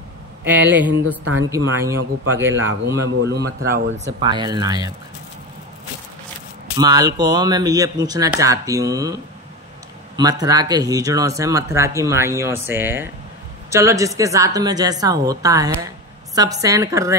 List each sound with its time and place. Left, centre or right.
0.5 s speech: centre
1.2 s speech: right
1.5 s speech: centre
2.8 s a man's voice: right
4.0 s speech: centre
6.8 s speech: centre